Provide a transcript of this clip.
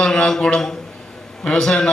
ఆదుకోవడము, వ్యవసాయాన్ని.